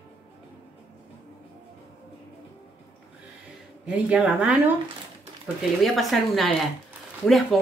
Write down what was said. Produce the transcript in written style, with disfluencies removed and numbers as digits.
Voy a limpiar la mano porque le voy a pasar una esponja.